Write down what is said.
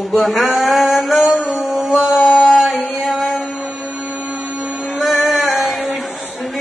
سبحان الله عما.